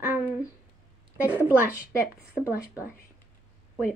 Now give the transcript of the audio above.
That's the blush. That's the blush. Wait.